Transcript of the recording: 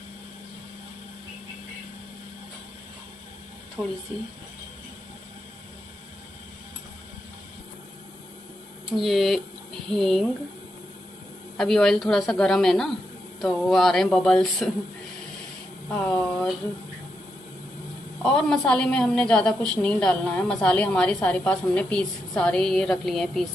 थोड़ी सी ये हींग। अभी ऑयल थोड़ा सा गर्म है ना, तो वो आ रहे हैं बबल्स। और मसाले में हमने ज़्यादा कुछ नहीं डालना है। मसाले हमारे सारे पास हमने पीस सारे ये रख लिए हैं पीस।